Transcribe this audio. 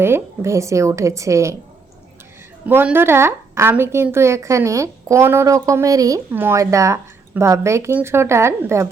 ভেসে উঠেছে। বন্ধুরা, আমি কিন্তু এখানে কোনো রকমেরই ময়দা বা বেকিং সোডার ব্যবহার।